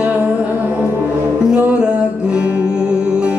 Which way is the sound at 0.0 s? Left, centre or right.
Right.